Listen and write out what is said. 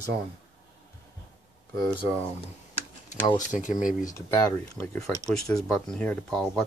On, because I was thinking maybe it's the battery. Like if I push this button here, the power button.